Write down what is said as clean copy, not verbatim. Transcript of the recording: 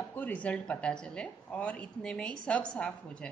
आपको रिजल्ट पता चले और इतने में ही सब साफ हो जाए।